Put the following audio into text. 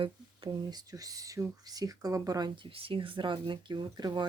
Повністю всіх колаборантів, всіх зрадників, викриваю.